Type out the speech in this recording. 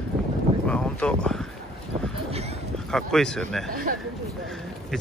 まあ本当かっこいいですよね。